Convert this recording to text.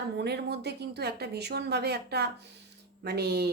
মনের মধ্যে কিন্তু একটা ভীষণভাবে একটা মানে।